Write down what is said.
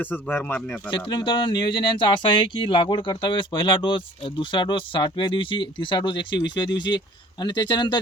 तसंच भर मारण्यात आला. शेतकरी मित्रांनो, नियोजन यांचं असं आहे की लागवड करता वेळेस पहिला डोस, दुसरा डोस 60व्या दिवशी, तिसरा डोस 120व्या दिवशी आणि त्याच्यानंतर.